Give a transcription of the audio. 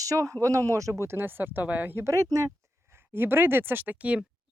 Що воно може бути не сортове, а гібридне. Гібриди — це ж такі.